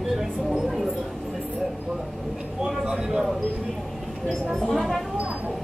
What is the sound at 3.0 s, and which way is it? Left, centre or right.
Speech, centre.